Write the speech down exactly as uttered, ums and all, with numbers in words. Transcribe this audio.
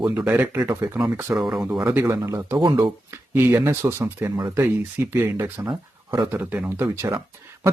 ಒಂದು directorate of economics ಅವರ ಒಂದು ವರದಿಗಳನ್ನೆಲ್ಲ ತಗೊಂಡು ಈ N S O ಸಂಸ್ಥೆ ಏನ್ ಮಾಡುತ್ತೆ, ಈ C P I index ಅನ್ನ ಹೊರತರುತ್ತೆ ಅನ್ನುವಂಥ ವಿಚಾರ.